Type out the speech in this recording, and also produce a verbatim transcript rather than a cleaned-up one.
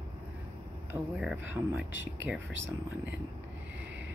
Aware of how much you care for someone and.